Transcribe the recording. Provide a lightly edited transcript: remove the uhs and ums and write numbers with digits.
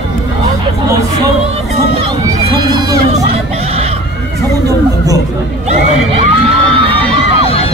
성훈동 씨, 성훈동 뭐야?